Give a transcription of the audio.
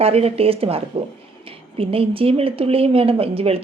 കറിയുടെ ടേസ്റ്റ് മാറിപ്പോകും. പിന്നെ ഇഞ്ചിയും വെളുത്തുള്ളിയും വേണം. ഇഞ്ചി.